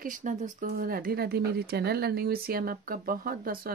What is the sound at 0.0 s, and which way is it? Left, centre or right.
Speech, right.